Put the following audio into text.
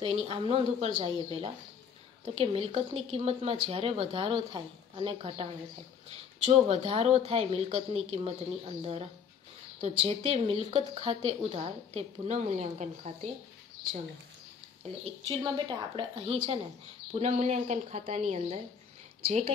તો એની આમ નોંધ ઉપર જઈએ પહેલાં, તો કે મિલકતની કિંમતમાં જ્યારે વધારો થાય અને ઘટાડો થાય, જો વધારો થાય મિલકતની કિંમતની અંદર તો જે તે મિલકત ખાતે ઉધાર, તે પુનઃમૂલ્યાંકન ખાતે જમા. એટલે એકચ્યુઅલમાં બેટા, આપણે અહીં છે ને પુનઃમૂલ્યાંકન ખાતાની અંદર જે કંઈ